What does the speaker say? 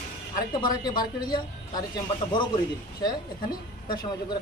আরেকটা ভাড়াটিয়া বার করে দিয়া তার এই চেম্বারটা বড় করে দিই, সে এখানে ব্যবসা বাণিজ্য করে।